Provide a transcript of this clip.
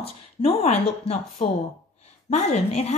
nor I looked not for. Madam, it